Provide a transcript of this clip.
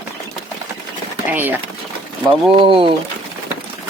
এই বাবু।